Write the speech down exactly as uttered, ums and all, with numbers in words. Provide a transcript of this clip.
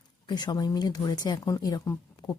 ওকে সবাই মিলে ধরেছে এখন এরকম।